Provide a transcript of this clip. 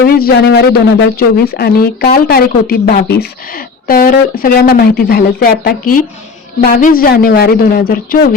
23 जानेवारी 2024 आणि काल तारीख होती 22. तर सगळ्यांना माहिती झालंच आहे आता की 22 जानेवारी 2024.